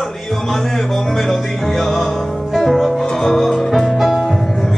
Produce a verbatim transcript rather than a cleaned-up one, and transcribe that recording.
Barrio malevo, melodía de arrabal.